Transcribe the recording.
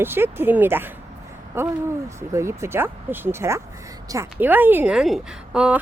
씩 드립니다. 이거 이쁘죠? 신철아. 자, 이 아이는